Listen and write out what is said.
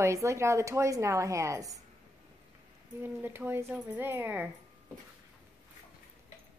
Look at all the toys Nala has. Even the toys over there.